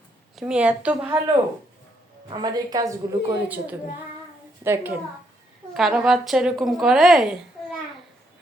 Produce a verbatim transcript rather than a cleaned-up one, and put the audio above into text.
তুমি এত ভালো, আমার এই কাজগুলো করেছো তুমি। দেখেন, কারো বাচ্চা এরকম করে?